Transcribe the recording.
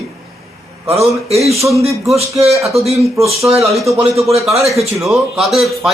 কারণ এই সন্দীপ ঘোষকে এতদিন প্রশ্রয় লালিত পালিত করে কারা রেখেছিল, কাদের?